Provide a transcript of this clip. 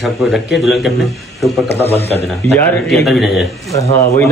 सबको रख के दुल्हन के अपने फिर ऊपर कपड़ा बंद कर देना यार, मिट्टी अंदर भी नहीं जाए। हाँ वही।